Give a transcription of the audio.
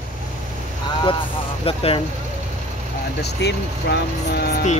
What's the term? The steam from Steam.